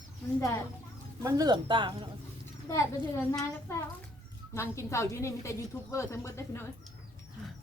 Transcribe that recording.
มันแดด มันเหลื่อมตาพี่น้อง แดดไปถึงนาแล้วแป๊บ นั่งกินข้าวอยู่นี่มีแต่ยูทูบเบอร์ทั้งหมดได้พี่น้องเอ้ย